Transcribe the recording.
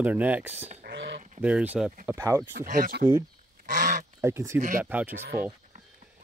Their necks, there's a pouch that holds food. I can see that that pouch is full.